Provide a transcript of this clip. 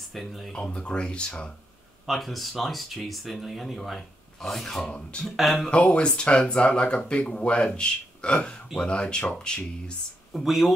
Thinly. On the grater. I can slice cheese thinly anyway. I can't. Always turns out like a big wedge when I chop cheese. We